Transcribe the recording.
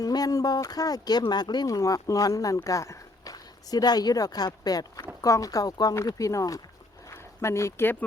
แม่นบ่ค่าเก็บหมากลิงงอนนั่นกะ สิได้อยู่ดอกค่ะ8กอง9กองอยู่พี่น้อง บัดนี้เก็บ